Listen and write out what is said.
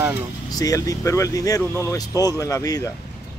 Sí, pero el dinero no lo es todo en la vida.